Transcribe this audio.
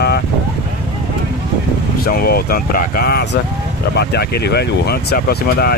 Estão voltando para casa para bater aquele velho rancho, se aproxima da